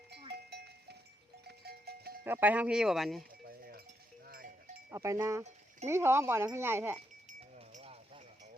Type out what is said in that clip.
ก็ไปทางพี่บ่บัดนี้ เอาไปนา มีท้องบ่นะพี่ใหญ่แท้ เออ ว่าซั่นเขา